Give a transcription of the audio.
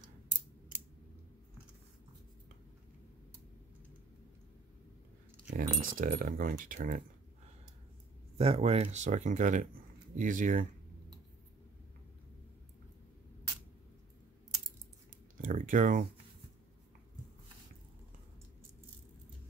And instead, I'm going to turn it that way so I can gut it easier. There we go.